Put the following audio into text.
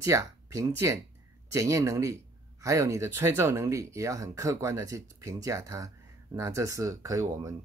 价、评鉴、检验能力，还有你的吹奏能力，也要很客观的去评价它。那这是可以我们。